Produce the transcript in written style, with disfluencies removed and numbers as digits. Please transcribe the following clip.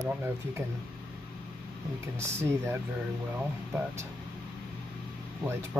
I don't know if you can see that very well, but light's